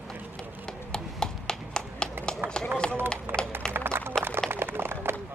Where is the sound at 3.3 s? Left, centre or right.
Right.